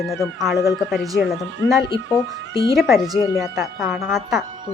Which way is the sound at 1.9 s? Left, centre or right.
Left.